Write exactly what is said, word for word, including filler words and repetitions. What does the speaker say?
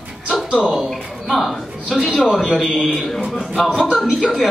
ちょっとまあ諸事情により、あ、本当はにきょくや